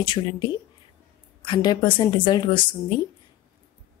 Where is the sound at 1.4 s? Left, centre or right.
Centre.